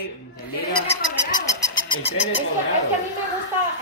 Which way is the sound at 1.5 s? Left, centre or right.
Centre.